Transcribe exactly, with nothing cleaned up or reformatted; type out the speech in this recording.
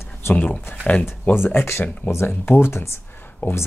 Syndrome. And what's the action, what's the importance of